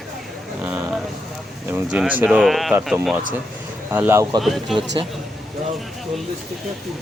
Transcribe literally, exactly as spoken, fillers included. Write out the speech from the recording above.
আহ, এবং জিনিসেরও তারতম্য আছে। আর লাউ কত বিক্রি হচ্ছে? চল্লিশ থেকে।